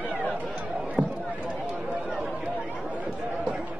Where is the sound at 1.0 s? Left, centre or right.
Right.